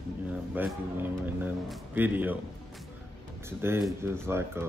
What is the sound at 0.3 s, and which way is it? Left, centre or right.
Speech, centre.